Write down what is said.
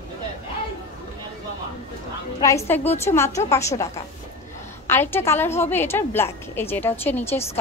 Price থাকবে হচ্ছে মাত্র 500 টাকা। আরেকটা কালার হবে এটার ব্ল্যাক। এই যে এটা হচ্ছে নিচের।